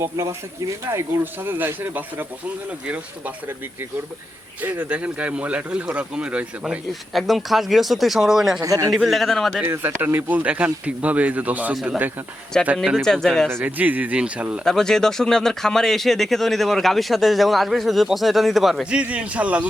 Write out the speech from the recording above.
বকনা বাচ্চা কিনে না, এই গরুর সাথে যাই সেরে বাচ্চাটা পছন্দ হলো, গেরস্ত বাচ্চাটা বিক্রি করবে। এই যে দেখেন গায়ে ময়লা টয়লা ওরকমই রয়েছে মানে ভাই। একদম খাস গৃহস্থ থেকে সংগ্রহ করে নিয়ে আসা। চারটা নিপল দেখা দেন আমাদের। এই যে চারটা নিপুল দেখান ঠিকভাবে, এই যে দর্শকদের দেখান। চারটা নিপল চার জায়গায় আছে। জি জি জি ইনশাল্লাহ। তারপর যে দর্শক নিয়ে আপনার খামারে এসে দেখে তো নিতে পারবে, গাভীর সাথে যেমন আসবে সে যদি পছন্দ এটা নিতে পারবে। জি জি ইনশাল্লাহ।